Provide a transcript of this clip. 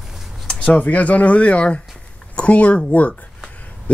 So if you guys don't know who they are, Coolerworx.